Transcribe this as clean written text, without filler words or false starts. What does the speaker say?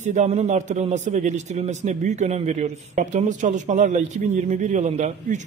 İstihdamının artırılması ve geliştirilmesine büyük önem veriyoruz. Yaptığımız çalışmalarla 2021 yılında 3.